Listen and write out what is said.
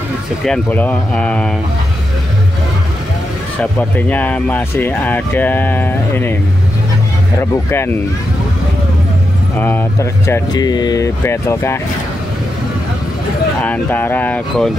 Sekian bolo, sepertinya masih ada ini rebukan, terjadi battle kah antara.